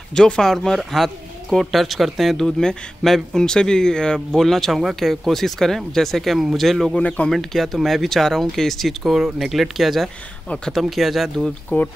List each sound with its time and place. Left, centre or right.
0.1 s speech: centre
2.3 s speech: centre
4.3 s speech: centre
7.0 s speech: left
7.2 s speech: centre
11.7 s speech: left